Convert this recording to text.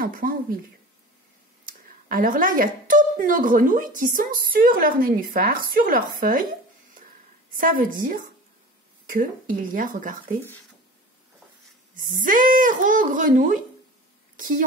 Un point au milieu. Alors là, il y a toutes nos grenouilles qui sont sur leur nénuphar, sur leurs feuilles. Ça veut dire qu'il y a, regardez, 0 grenouille qui